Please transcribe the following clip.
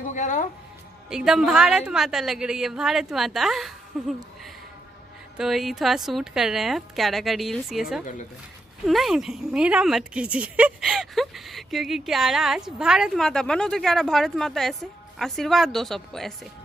एकदम भारत माता लग रही है, भारत माता। तो ये थोड़ा शूट कर रहे हैं क्यारा का रील्स ये सब। नहीं नहीं, मेरा मत कीजिए क्योंकि क्यारा आज भारत माता बनो तो क्यारा भारत माता ऐसे आशीर्वाद दो सबको ऐसे।